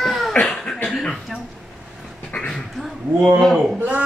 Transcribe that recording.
Ready? Don't. Whoa.